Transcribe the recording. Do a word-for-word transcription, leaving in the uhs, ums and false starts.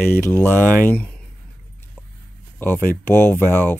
A line of a ball valve.